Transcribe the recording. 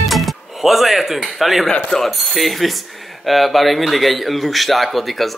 Hazaértünk, felébredt a Davis, bár még mindig egy lustálkodik az.